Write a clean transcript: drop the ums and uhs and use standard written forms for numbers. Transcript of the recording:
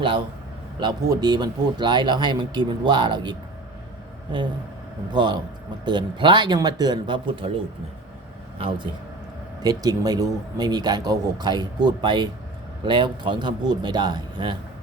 เรา เราพูดดีมันพูดร้ายเราให้มันกินมันว่าเราอีก หลวงพ่อมาเตือนพระยังมาเตือนพระพุทธรูปนะ เอาสิ เท็จจริงไม่รู้ไม่มีการโกหกใครพูดไป แล้วถอนคำพูดไม่ได้นะ